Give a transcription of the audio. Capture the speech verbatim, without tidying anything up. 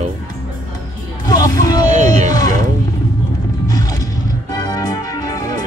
Buffalo! There you go.